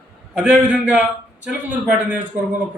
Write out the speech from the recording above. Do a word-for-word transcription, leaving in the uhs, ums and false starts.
అదేవిధంగా చిలకలూరుపేట నియోజకవర్గంలో.